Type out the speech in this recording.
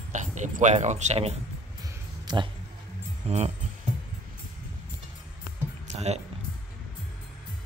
Đây, để em que các bác xem nha. Đây. Đấy.